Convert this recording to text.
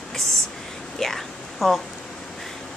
Yeah. Well,